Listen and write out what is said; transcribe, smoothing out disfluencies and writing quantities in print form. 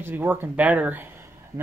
To be working better.